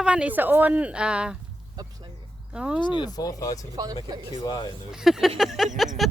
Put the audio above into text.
One is own A play. Oh. Just need a fourth item, we can make it QI and then we can